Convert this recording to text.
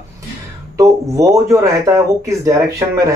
तो वो जो रहता है वो किस डायरेक्शन में।